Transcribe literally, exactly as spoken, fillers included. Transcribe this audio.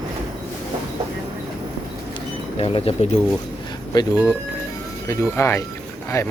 เดี๋ยวเราจะไปดูไปดู ไปดูอ้ายอ้าย.